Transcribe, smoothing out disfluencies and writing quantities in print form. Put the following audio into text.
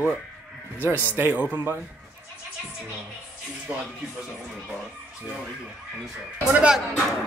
What? Is there a stay open button? No. You just gonna have to keep pressing open, bro. Stay on here, on this side. Run it back.